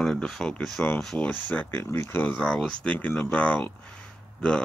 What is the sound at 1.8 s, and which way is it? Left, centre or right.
Speech, left.